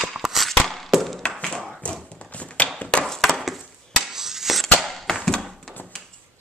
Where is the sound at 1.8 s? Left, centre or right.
Left.